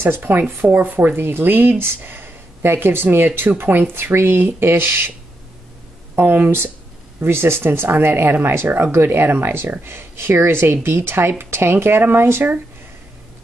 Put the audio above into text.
Says 0.4 for the leads. That gives me a 2.3-ish ohms resistance on that atomizer, a good atomizer. Here is a B-type tank atomizer.